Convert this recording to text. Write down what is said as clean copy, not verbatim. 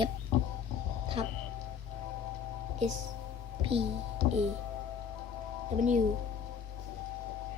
F/SPAW.